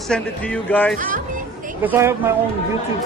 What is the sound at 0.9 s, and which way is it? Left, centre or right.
Speech, right.